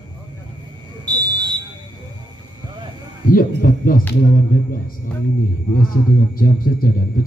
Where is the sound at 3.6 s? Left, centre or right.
Left.